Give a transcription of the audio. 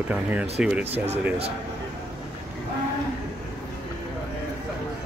Look on here and see what it says it is.